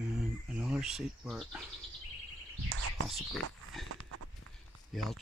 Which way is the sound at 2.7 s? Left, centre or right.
Right.